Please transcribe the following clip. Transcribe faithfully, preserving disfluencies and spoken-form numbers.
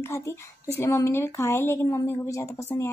खाती, तो इसलिए मम्मी ने भी खाया, लेकिन मम्मी को भी ज़्यादा पसंद नहीं आया।